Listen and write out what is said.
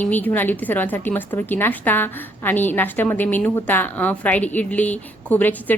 मी घेऊन आली होती सर्वांसाठी मस्तपैकी नाश्ता आणि नाश्त्यामध्ये मेनू होता फ्राईड इडली, खोबऱ्याची.